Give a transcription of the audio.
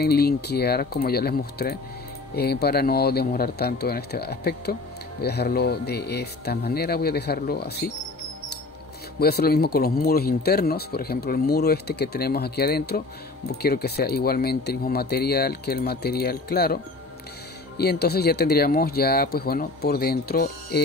Linkear, como ya les mostré, para no demorar tanto en este aspecto. Voy a dejarlo de esta manera, voy a dejarlo así. Voy a hacer lo mismo con los muros internos. Por ejemplo, el muro este que tenemos aquí adentro, quiero que sea igualmente el mismo material que el material claro. Y entonces ya tendríamos ya, pues bueno, por dentro.